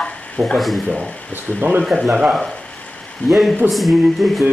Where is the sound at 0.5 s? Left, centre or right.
Centre.